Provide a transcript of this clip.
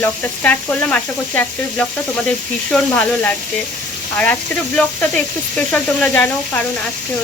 ব্লগটা স্টার্ট করলাম। আশা করছি আজকের ব্লগটা তোমাদের ভীষণ ভালো লাগবে। আর আজকের ব্লগটা তো একটু স্পেশাল তোমরা জানো, কারণ আজকে।